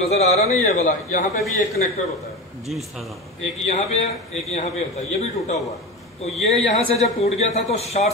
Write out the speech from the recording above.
नजर आ रहा नहीं ये वाला, यहाँ पे भी एक कनेक्टर होता है जी सर, एक यहाँ पे है, एक यहाँ पे होता है, ये भी टूटा हुआ है। तो ये यहाँ से जब टूट गया था तो शॉर्ट।